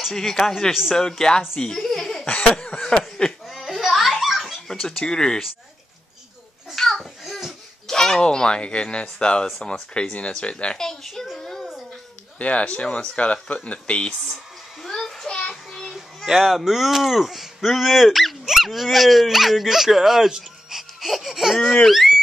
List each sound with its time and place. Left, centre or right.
0.1 s speech: centre
1.9 s laughter: centre
2.9 s a sound: centre
3.4 s belly laugh: centre
4.6 s speech: centre
6.7 s a sound: centre
7.8 s speech: centre
11.3 s a sound: centre
12.4 s speech: left
14.9 s children playing: centre
16.3 s speech: centre